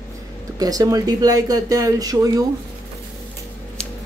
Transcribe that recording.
तो कैसे मल्टीप्लाई करते हैं, I will show you.